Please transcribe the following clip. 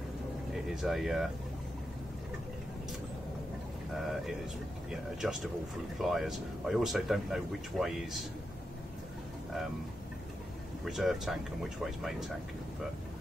It is, you know, adjustable through pliers. I also don't know which way is reserve tank and which way is main tank, but